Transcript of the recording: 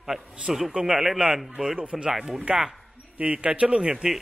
Đấy, sử dụng công nghệ LED nền với độ phân giải 4K thì cái chất lượng hiển thị.